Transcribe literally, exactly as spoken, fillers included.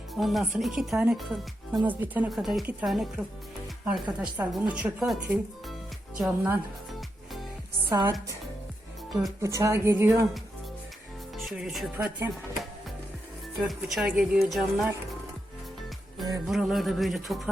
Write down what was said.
Ondan sonra iki tane kıl. Namaz bitene kadar iki tane kıl. Arkadaşlar bunu çöpe atayım. Camdan saat dört buçuğa geliyor. Şöyle çöpe atayım. Dört buçuğa geliyor canlar. Ee, buralarda böyle toparlayayım.